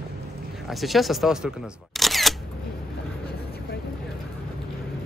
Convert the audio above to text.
А сейчас осталось только название.